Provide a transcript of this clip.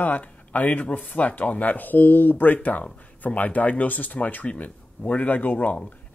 Not, I need to reflect on that whole breakdown from my diagnosis to my treatment. Where did I go wrong?